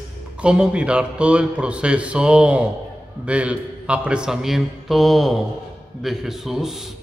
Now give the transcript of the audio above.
Cómo mirar todo el proceso del apresamiento de Jesús.